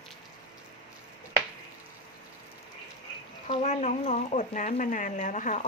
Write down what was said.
เพราะว่าน้องๆอดน้ำมานานแล้วนะคะ